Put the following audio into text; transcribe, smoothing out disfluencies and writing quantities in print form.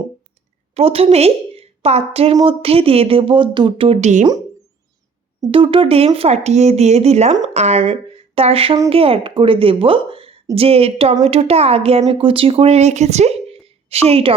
প্রথমেই পাত্রের মধ্যে দিয়ে দেব দুটো ডিম। দুটো ডিম ফাটিয়ে দিয়ে দিলাম, আর তার সঙ্গে অ্যাড করে দেব যে টমেটোটা আগে আমি কুচি করে রেখেছি সেই।